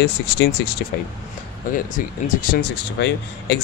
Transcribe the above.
1665. Okay, in 1665.